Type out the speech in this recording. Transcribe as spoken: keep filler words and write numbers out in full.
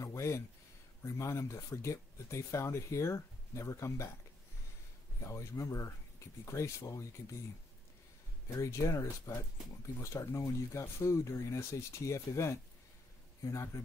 Away and remind them to forget that they found it here, never come back. You always remember, you can be graceful, you can be very generous, but when people start knowing you've got food during an S H T F event, you're not gonna